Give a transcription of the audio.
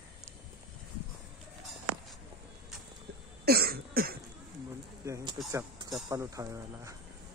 यहीं पे चप्पल उठाने वाला।